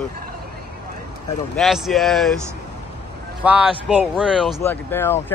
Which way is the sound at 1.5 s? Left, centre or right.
Centre.